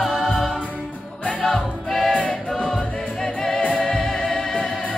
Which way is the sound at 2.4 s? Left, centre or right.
Centre.